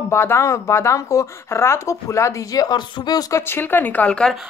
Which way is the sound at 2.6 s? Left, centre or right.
Left.